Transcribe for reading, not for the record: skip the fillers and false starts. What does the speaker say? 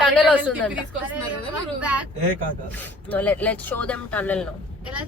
Tunnel వస్తుందంట. తీసుకొస్తున్నారు కదా మీరు. ఏ కాక. Let's show them tunnel now. ఎలా?